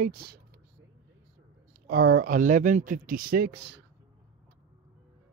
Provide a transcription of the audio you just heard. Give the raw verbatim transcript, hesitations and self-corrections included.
Are eleven fifty-six.